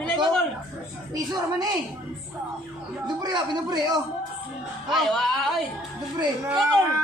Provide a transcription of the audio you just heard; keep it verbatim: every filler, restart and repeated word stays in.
Ito, piso raman eh. Dubre ah, pinubre oh. Ay, ay. Dubre.